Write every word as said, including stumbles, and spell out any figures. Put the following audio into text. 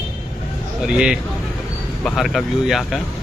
और ये बाहर का व्यू यहाँ का।